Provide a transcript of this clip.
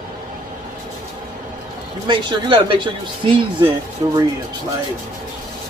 You gotta make sure you season the ribs. Like,